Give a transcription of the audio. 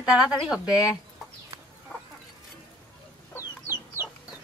তাড়াতাড়ি হবে।